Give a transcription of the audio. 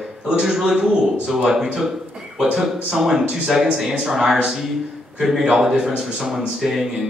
Elixir's really cool. So like we took what took someone 2 seconds to answer on IRC could have made all the difference for someone staying in